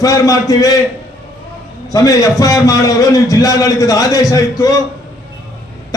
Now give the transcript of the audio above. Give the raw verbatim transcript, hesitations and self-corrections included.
I R ಮಾಡ್ತೀವಿ. ಸಮಯ F I R ಮಾಡೋರು ನೀವು, ಜಿಲ್ಲಾಡಳಿತದ ಆದೇಶ ಇತ್ತು.